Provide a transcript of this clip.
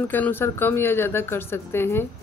के अनुसार कम या ज़्यादा कर सकते हैं।